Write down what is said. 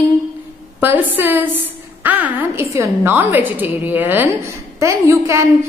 Pulses, and if you're non-vegetarian, then you can